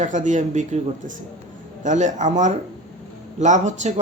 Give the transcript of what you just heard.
টাকা দিয়ে আমি বিক্রি করতেছি। তাহলে আমার লাভ হচ্ছে।